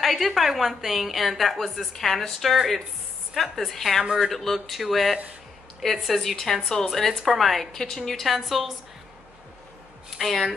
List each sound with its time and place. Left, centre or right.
0.0 s a woman's voice: centre
1.9 s a woman's voice: centre
4.0 s speech: right
4.3 s a woman's voice: centre
6.3 s a woman's voice: centre
7.7 s a woman's voice: centre
8.3 s a woman's voice: centre
10.1 s a woman's voice: centre